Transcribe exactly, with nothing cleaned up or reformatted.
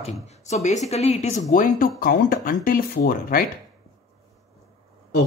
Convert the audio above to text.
So basically it is going to count until four, right?